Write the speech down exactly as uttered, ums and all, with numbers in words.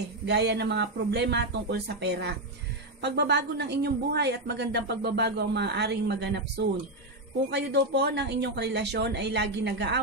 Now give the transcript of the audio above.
Gaya ng mga problema tungkol sa pera. Pagbabago ng inyong buhay at magandang pagbabago ang maaaring maganap soon. Kung kayo daw po ng inyong karelasyon ay lagi nag-aaway,